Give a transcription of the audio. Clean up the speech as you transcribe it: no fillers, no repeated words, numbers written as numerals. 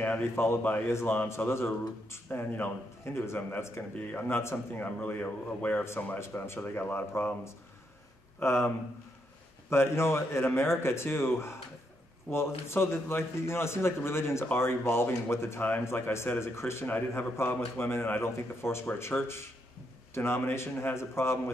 Followed by Islam. So those are, and you know, Hinduism, that's going to be, I'm not something I'm really aware of so much, but I'm sure they got a lot of problems. But you know, in America too, well, so like, you know, it seems like the religions are evolving with the times. Like I said, as a Christian, I didn't have a problem with women, and I don't think the Foursquare Church denomination has a problem with.